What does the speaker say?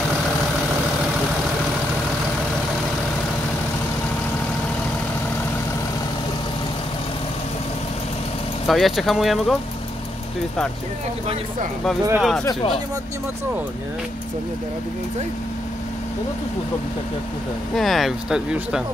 Co, jeszcze hamujemy go? Czy wystarczy? Nie, chyba nie ma. Chyba wystarczy. No nie ma co, nie? Co, nie da rady więcej? No cóż mu zrobić tak jak tutaj? Nie, już ten.